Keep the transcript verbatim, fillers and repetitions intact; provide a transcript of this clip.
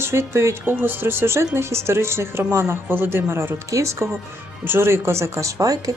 Відповідь у гостросюжетних історичних романах Володимира Рудківського «Джури козака Швайки».